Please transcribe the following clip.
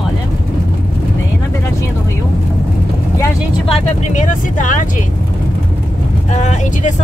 Olha, bem na beiradinha do rio. E a gente vai para a primeira cidade, em direção